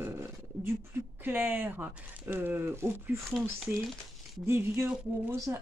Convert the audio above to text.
Du plus clair au plus foncé, des vieux roses.